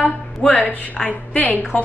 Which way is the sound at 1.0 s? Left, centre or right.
Left.